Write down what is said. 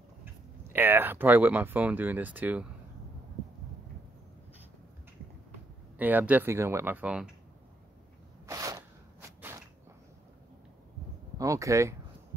Yeah, I probably wet my phone doing this too. Yeah, I'm definitely gonna wet my phone. Okay.